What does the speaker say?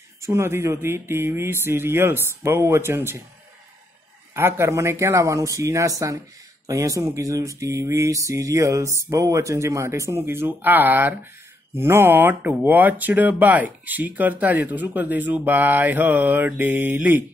શું નથી જોતી? ટીવી સિરિયલ્સ, બહુવચન છે. આ કર્મને ક્યાં લાવવાનું? શીના સ્થાને. તો અહીંયા શું મૂકીશું? ટીવી સિરિયલ્સ, બહુવચન છે, માટે શું મૂકીશું? Are not watched by. She કર્તા છે, તો શું કરી દઈશું? By her daily.